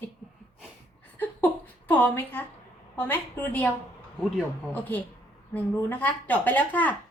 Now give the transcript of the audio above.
พอไหมคะ พอไหมรูเดียว รูเดียวพอ โอเคหนึ่งรูนะคะ เจาะไปแล้วค่ะ